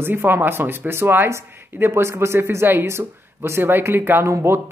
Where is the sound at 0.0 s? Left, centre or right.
Right.